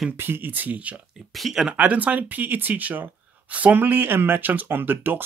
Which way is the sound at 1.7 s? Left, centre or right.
Right.